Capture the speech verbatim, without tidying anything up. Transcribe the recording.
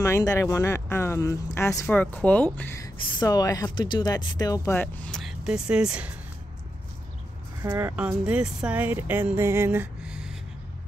Mind that I want to um, ask for a quote, so I have to do that still. But this is her on this side, and then.